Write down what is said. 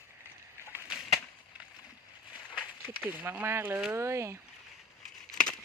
คิดถึงมาก ๆ เลย